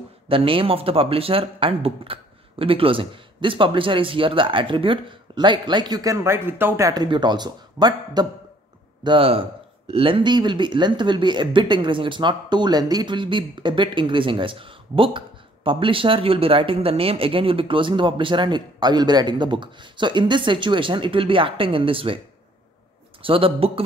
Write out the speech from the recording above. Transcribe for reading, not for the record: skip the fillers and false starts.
The name of the publisher and book will be closing. This publisher is here the attribute, like you can write without attribute also, but the length will be a bit increasing. It's not too lengthy, it will be a bit increasing, guys. Book, publisher, you will be writing the name, again you will be closing the publisher and I will be writing the book. So in this situation it will be acting in this way. So the book